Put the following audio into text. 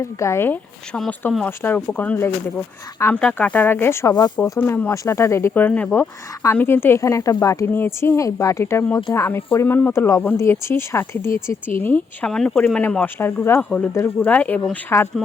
গায়ে সমস্ত মশলার উপকরণ লেগে দেব। আমটা কাটার আগে সবার প্রথমে মশলাটা রেডি করে নেব। আমি কিন্তু এখানে একটা বাটি নিয়েছি। এই বাটিটার মধ্যে আমি পরিমাণ মতো লবণ দিয়েছি, সাথে দিয়েছি চিনি, সামান্য পরিমাণে মশলার গুঁড়া, হলুদের গুঁড়া এবং স্বাদ।